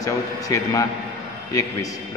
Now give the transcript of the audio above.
14 છેદમાં 21.